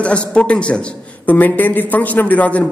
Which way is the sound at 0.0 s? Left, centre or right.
Centre.